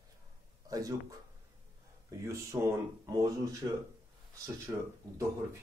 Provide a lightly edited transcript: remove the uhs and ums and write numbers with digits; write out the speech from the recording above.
أزیُک یُس سون موضوع چھُ، سُہ چھُ دوہرفی۔